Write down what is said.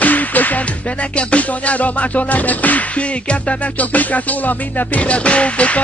szűkösen, de nekem bizonyára másra lenne szükségem, te meg csak pikász róla mindenféle dolgokat.